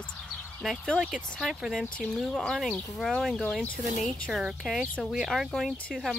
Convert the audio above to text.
And I feel like it's time for them to move on and grow and go into the nature, okay? So we are going to have